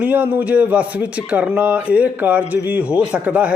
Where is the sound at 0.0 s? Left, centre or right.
Right.